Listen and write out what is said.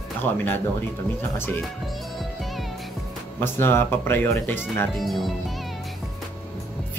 Ako, aminado ako dito. Minsan kasi, mas napaprioritize natin yung